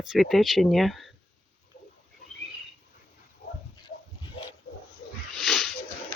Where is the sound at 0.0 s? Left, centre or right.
Centre.